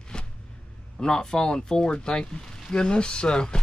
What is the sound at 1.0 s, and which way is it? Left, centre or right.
Speech, centre.